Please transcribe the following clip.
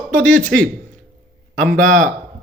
রক্ত দিয়েছি। আমরা।